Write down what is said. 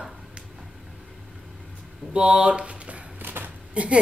ボール。